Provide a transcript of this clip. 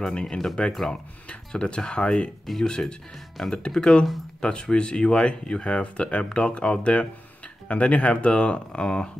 Running in the background. So that's a high usage. And the typical TouchWiz UI, you have the app dock out there, and then you have the